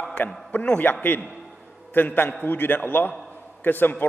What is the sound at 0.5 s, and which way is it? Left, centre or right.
Speech, left.